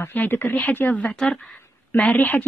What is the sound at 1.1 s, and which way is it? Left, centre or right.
Speech, centre.